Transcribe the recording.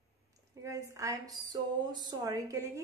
Guys, I am so sorry. কেলে কি?